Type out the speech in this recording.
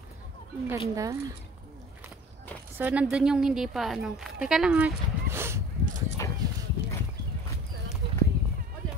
Ang ganda. So, nandun yung hindi pa ano. Teka lang ha.